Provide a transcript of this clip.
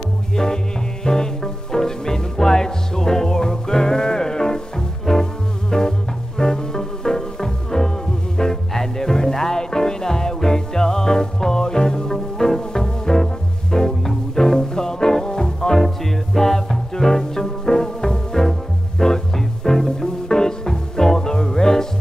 Yeah, 'cause it's been quite sore, girl. And every night when I wait up for you, oh, you don't come home until after 2. But if you do this for the rest